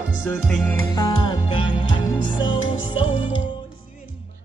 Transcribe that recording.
Rồi tình ta càng hằn sâu sâu mối duyên.